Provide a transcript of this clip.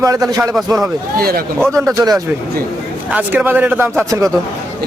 বাড়ে তাহলে 5.5 মণ হবে। এরকম। ওজনটা চলে আসবে। জি। আজকের বাজারে এটা দাম চাচ্ছেন কত?